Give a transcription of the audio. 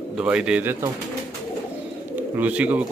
दवाई दे देता हूँ। लूसी को भी।